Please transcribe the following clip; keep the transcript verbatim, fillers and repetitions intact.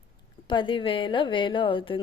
పదివేల వేలు అవుతుంది.